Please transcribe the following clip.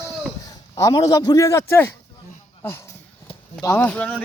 আমারও দম ফুরিয়ে যাচ্ছে। আমার।